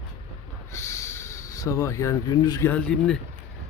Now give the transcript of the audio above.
Sabah yani gündüz geldiğimde.